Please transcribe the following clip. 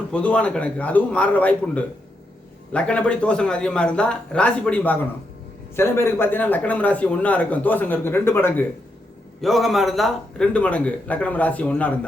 பொதுவான கணக்கு, அதுவும் மாறுற வாய்ப்பு உண்டு. லக்கணப்படி தோஷங்கள் அதிகமாக இருந்தால் ராசிப்படியும் பார்க்கணும். சில பேருக்கு பார்த்தீங்கன்னா லக்கணம் ராசி ஒன்றா இருக்கும், தோஷங்க இருக்கும் 2 மடங்கு. யோகமாக இருந்தால் 2 மடங்கு லக்கணம் ராசி ஒன்றா இருந்தால்.